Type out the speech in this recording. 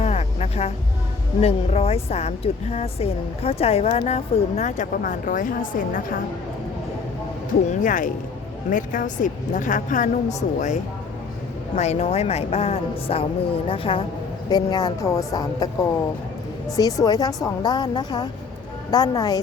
ากนะคะ 103.5 เซนเข้าใจว่าหน้าฟืมน่าจะประมาณ 105 เซนนะคะ ถุงใหญ่เม็ด90นะคะ ผ้านุ่มสวย ไหมน้อยไหมบ้านสาวมือนะคะ เป็นงานทอสามตะกอ สีสวยทั้งสองด้านนะคะ ด้านใน